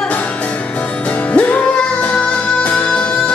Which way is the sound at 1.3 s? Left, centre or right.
Centre.